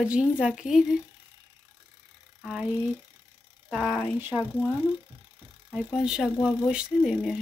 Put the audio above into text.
Jeans aqui, né? Aí tá enxaguando. Aí quando enxaguar, eu vou estender, minha